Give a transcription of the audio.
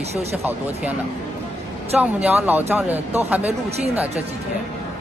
休息好多天了，丈母娘、老丈人都还没入境呢，这几天。